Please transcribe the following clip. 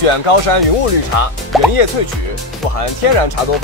选高山云雾绿茶，原叶萃取，富含天然茶多。